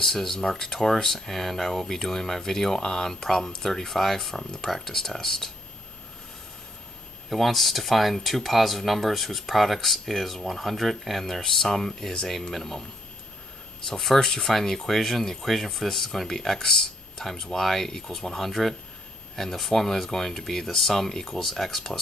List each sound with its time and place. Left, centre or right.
0.0 s speech: centre
2.8 s speech: centre
7.2 s speech: centre